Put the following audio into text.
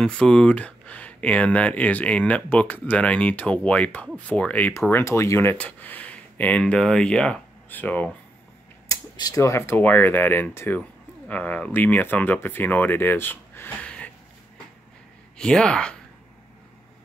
Food, and that is a netbook that I need to wipe for a parental unit. And yeah, so still have to wire that in too. Leave me a thumbs up if you know what it is. Yeah.